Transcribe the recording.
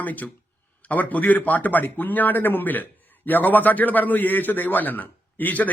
അവർ പുതിയൊരു പാട്ട് പാടി കുഞ്ഞാടിന്റെ മുമ്പിൽ. യഹോവ സാക്ഷികൾ പറഞ്ഞു യേശു ദൈവമല്ലെന്ന്, ഈശോ.